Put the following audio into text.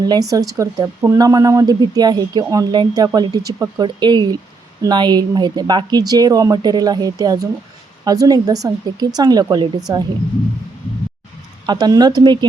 Online search करते. पुन्हा मनामध्ये भीती आहे की ऑनलाईन त्या क्वालिटीची पकड येईल नाही येईल माहीत नाही. बाकी जे रॉ मटेरियल आहे ते अजून अजून एकदा सांगते की चांगल्या क्वालिटीचं आहे. आता नथ मेकिंग.